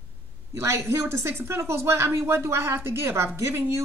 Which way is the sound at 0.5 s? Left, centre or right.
Right.